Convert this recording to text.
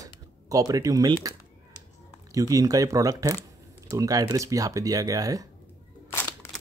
Cooperative milk, क्योंकि इनका ये प्रोडक्ट है तो उनका एड्रेस भी यहाँ पे दिया गया है।